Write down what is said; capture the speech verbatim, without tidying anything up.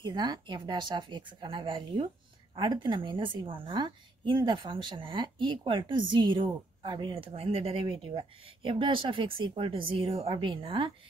இதுதான் F dash of எக்ஸுக்கான value. அடுத்து நம்ம என்ன செய்வோம்னா, இந்த ஃபங்க்ஷனை equal to zero அப்படின்னு எடுத்துப்போம். இந்த டெரிவேட்டிவை f dash of x equal to zero அப்படின்னா.